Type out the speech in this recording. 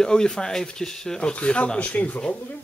De ooievaar eventjes achter je Dat gaat gelaten. misschien veranderen.